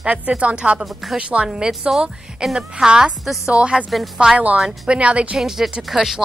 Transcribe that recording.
That sits on top of a Cushlon midsole. In the past, the sole has been Phylon, but now they changed it to Cushlon.